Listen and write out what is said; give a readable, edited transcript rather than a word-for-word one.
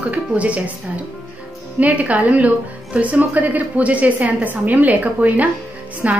మొక్కకి పూజ చేస్తారు. నేటి కాలంలో తులసి మొక్క దగ్గర పూజ చేసే అంత సమయం లేకపోయినా స్నానం.